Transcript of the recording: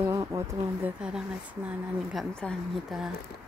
모두 모두 사랑하신 하나님 감사합니다.